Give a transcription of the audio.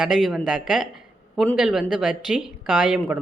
தடவி வந்தாக்க புண்கள் வந்து வற்றி காயம் குணம்.